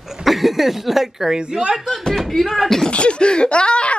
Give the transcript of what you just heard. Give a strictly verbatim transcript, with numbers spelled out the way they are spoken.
Isn't that crazy? Yo, I thought, dude, you know what? Ah!